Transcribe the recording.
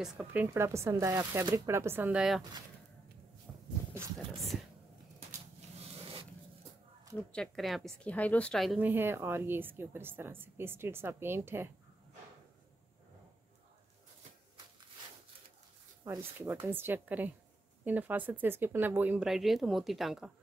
इसका प्रिंट बड़ा पसंद आया, फैब्रिक बड़ा पसंद आया। इस तरह से लुक चेक करें आप इसकी, high low style में है और ये इसके ऊपर इस तरह से पेस्टेड सा पेंट है। और इसके बटन्स चेक करें, ये नफासत से इसके ऊपर ना वो एम्ब्रॉयडरी है तो मोती टांका।